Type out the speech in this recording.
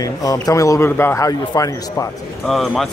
Tell me a little bit about how you were finding your spots. My